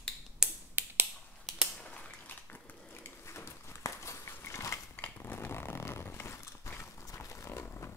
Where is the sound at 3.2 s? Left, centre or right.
Left.